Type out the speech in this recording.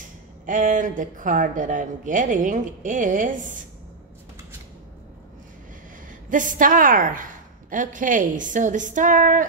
And the card that I'm getting is the Star. Okay, so the Star.